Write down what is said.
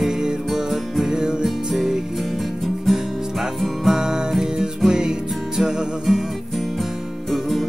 What will it take? This life of mine is way too tough. Who